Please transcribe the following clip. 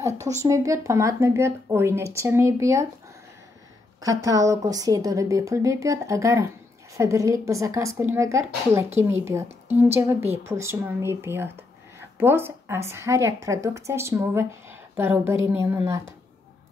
Тушь мебиёд, помада мебиёд, оинача мебиёд, каталого се дона бепул мебиёд. Агар Фаберлик ба заказ кунем, агар пулакӣ мебиёд, инҷава бепул шумо мебиёд. Боз аз ҳар як продукция шумо баробарӣ мемонад.